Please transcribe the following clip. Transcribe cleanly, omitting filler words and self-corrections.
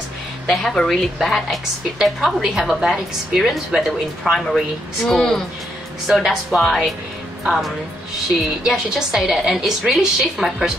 They have a really bad experience. They probably have a bad experience when they were in primary school. So that's why she just said that, and it's really shift my